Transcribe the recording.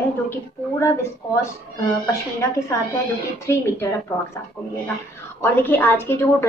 जो कि पूरा विस्कोस पश्मीना के साथ है, जो कि 3 मीटर अप्रॉक्स आपको मिलेगा। और देखिए आज के जो